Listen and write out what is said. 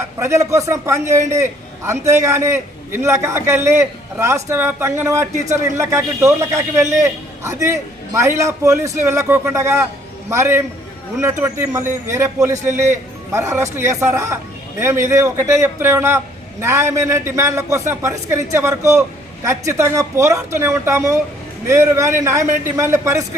ప్రజల కోసం పనిచేయండి. అంతేగాని ఇండ్ల కాకెళ్ళి రాష్ట్ర వ్యాప్త అంగన్వాడీ టీచర్లు ఇండ్ల కాకి డోర్ల కాకి వెళ్ళి అది మహిళా పోలీసులు వెళ్ళకోకుండా మరి ఉన్నటువంటి మళ్ళీ వేరే పోలీసులు వెళ్ళి మరి అరెస్టులు చేస్తారా? మేము ఇదే ఒకటే చెప్తూనే ఉన్నా, న్యాయమైన డిమాండ్ల కోసం పరిష్కరించే వరకు ఖచ్చితంగా పోరాడుతూనే ఉంటాము. మీరు కానీ న్యాయమైన డిమాండ్లు.